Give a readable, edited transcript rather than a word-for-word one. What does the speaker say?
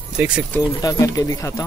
देख सकते हो, उल्टा करके दिखाता हूँ।